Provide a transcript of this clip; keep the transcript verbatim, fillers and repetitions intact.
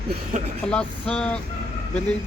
Plus village.